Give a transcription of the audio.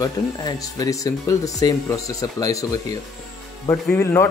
Button, and it's very simple. The same process applies over here. But we will not